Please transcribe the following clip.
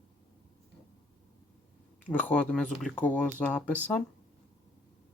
Виходиме з облікового записа.